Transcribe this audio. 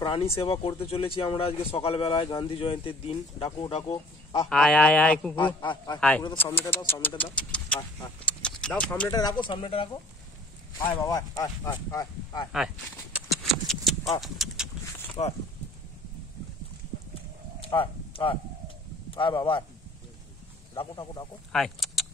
প্রাণী সেবা করতে চলেছি আমরা আজকে সকালবেলায় গান্ধী জয়ন্তীর দিন। ডাকো ডাকো, আয় আয় আয় কুকু, আয়। তো সামনেটা দাও, সামনেটা দাও, আয় আয় দাও, সামনেটা রাখো, সামনেটা রাখো। আয় বাবা, আয় আয় আয় আয় আয় আয় আয় আয় আয় আয় বাবা, ডাকো ডাকো ডাকো, আয়।